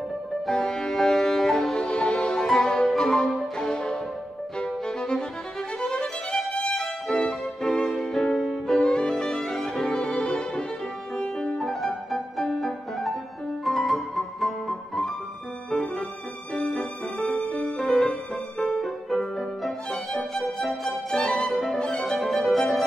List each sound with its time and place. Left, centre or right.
0.5 s music: centre
5.8 s violin: centre
6.7 s music: centre
9.8 s music: centre
11.5 s music: centre
20.8 s music: centre
21.5 s violin: centre
21.7 s music: centre